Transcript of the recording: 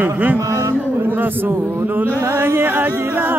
Rasulullahi ajila.